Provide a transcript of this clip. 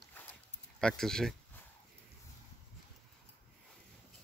Back to the shade.